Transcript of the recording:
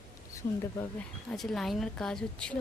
শুনতে পাবে। আজ লাইনের কাজ হচ্ছিল।